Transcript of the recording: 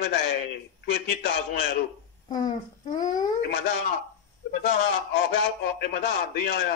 na 20,000 euro. Madam, ọ madam de iran ya,